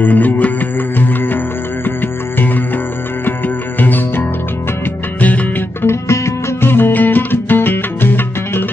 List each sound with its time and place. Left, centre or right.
0.0 s music: left
5.9 s music: left